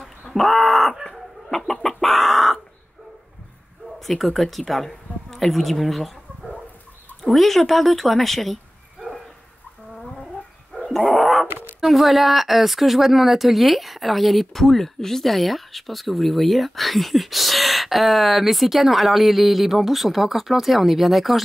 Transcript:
C'est Cocotte qui parle. Elle vous dit bonjour. Oui, je parle de toi, ma chérie. Donc voilà ce que je vois de mon atelier. Alors il y a les poules juste derrière. Je pense que vous les voyez là. Mais c'est canon. Alors les bambous sont pas encore plantés, on est bien d'accord.